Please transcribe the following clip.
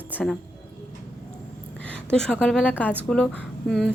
না। তো সকালবেলা কাজগুলো।